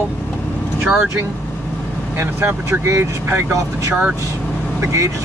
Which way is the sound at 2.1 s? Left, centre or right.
Right.